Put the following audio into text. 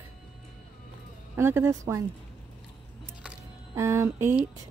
And look at this one. 8.